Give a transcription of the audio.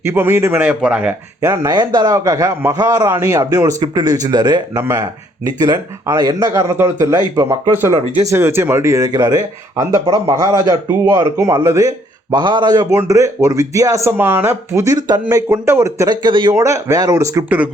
இப்போ மீண்டும் இணைய போகிறாங்க. ஏன்னா நயன்தாராவுக்காக மகாராணி அப்படின்னு ஒரு ஸ்கிரிப்ட் எழுதி வச்சிருந்தாரு நம்ம நித்திலன். ஆனால் என்ன காரணத்தோட தெரியல, இப்போ மக்கள் செல்வர் விஜய் சேதுபதி வச்சே மறுபடியும் இழைக்கிறாரு. அந்த படம் மகாராஜா 2வாக இருக்கும், அல்லது மகாராஜா போன்று ஒரு வித்தியாசமான புதிர் தன்மை கொண்ட ஒரு திரைக்கதையோட வேற ஒரு ஸ்கிரிப்ட் இருக்கும்.